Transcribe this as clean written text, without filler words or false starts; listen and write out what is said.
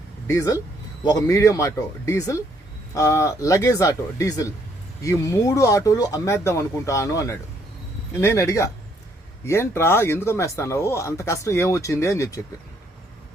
Diesel, ఒక medium auto diesel, luggage auto diesel, ఈ మూడు ఆటోలు అమ్మేద్దాం అనుకుంటాను అన్నాడు. నేను అడిగా, ఏంట్రా ఎందుకు అమ్మేస్తాను, అంత కష్టం ఏమొచ్చింది అని చెప్పి.